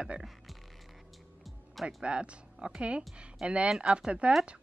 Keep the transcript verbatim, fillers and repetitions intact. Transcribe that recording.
Like that, okay? And then after that,